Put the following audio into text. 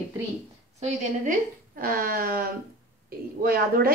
3. So இது என்னது? அதோட.